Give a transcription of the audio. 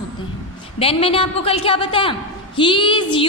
होते हैं। Then मैंने आपको कल क्या बताया, he is.